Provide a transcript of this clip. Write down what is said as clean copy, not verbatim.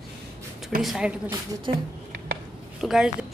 थोड़ी साइड में रख देते हैं। तो गाइस।